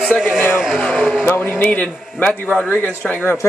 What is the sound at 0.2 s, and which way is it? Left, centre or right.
Speech, centre.